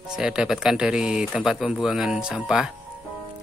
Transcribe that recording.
Saya dapatkan dari tempat pembuangan sampah.